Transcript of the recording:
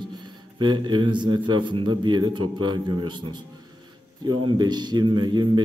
Ve evinizin etrafında bir yere toprağa gömüyorsunuz. 15, 20, 25.